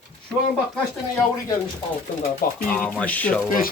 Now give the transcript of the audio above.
Şu an bak kaç tane yavru gelmiş altında. Bak 1, 2, 3, 4, 5, Maşallah.